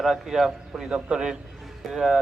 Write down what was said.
ক্রীড়া পরিদপ্তরের।